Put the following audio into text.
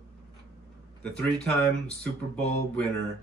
The three-time Super Bowl winner.